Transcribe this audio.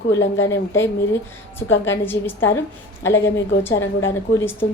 అనుకూలంగానే ఉంటాయి. మీరు సుఖంగానే జీవిస్తారు. అలాగే మీ గోచారం కూడా అనుకూలిస్తుంది.